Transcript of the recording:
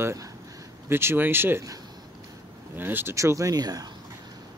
But bitch, you ain't shit. And it's the truth anyhow.